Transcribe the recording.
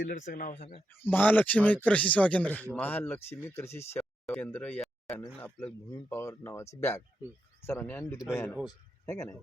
डीलरचं नाव सांगा. महालक्ष्मी कृषी सेवा केंद्र. महालक्ष्मी कृषी सेवा केंद्र या आपलं भूमी पॉवर नावाची बॅग सरांनी आणली होती भयानक. हो. आहे का नाही?